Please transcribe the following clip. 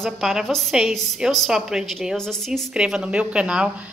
Para vocês. Eu sou a Pro Edileuza, se inscreva no meu canal.